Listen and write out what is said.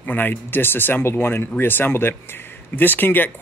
When I disassembled one and reassembled it. This can get